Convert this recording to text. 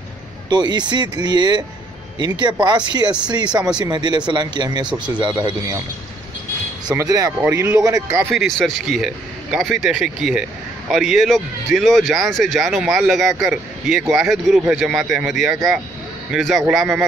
तो इसीलिए इनके पास ही असली ईसा मसीह महदी अलैहिस्सलाम की अहमियत सबसे ज़्यादा है दुनिया में, समझ रहे हैं आप। और इन लोगों ने काफ़ी रिसर्च की है, काफ़ी तहक़ीक़ की है, और ये लोग दिलो जान से जानो माल लगाकर, ये एक वाहिद ग्रुप है जमात अहमदिया का, मिर्ज़ा ग़ुलाम अहमद।